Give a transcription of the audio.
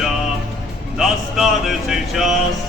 Настане цей час.